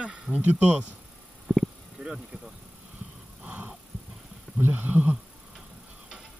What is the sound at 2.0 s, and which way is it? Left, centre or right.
Speech, right.